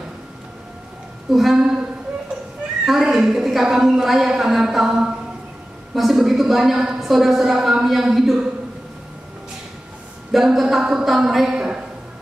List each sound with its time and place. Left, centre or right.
1.3 s a woman's voice: centre
2.8 s a woman's voice: centre
10.3 s speech: centre
11.1 s a sound: centre